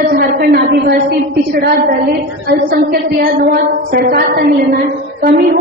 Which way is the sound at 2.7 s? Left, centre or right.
Right.